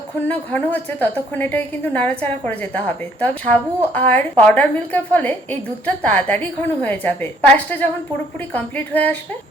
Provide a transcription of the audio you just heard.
যতক্ষণ না ঘন হচ্ছে ততক্ষণ এটাই কিন্তু নাড়াচাড়া করে যেতে হবে। তবে সাবু আর পাউডার মিল্কের ফলে এই দুধটা তাড়াতাড়ি ঘন হয়ে যাবে। পায়েসটা যখন পুরোপুরি কমপ্লিট হয়ে আসবে।